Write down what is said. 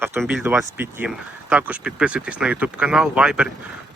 Автомобіль до вас під дім. Також підписуйтесь на YouTube канал, Viber.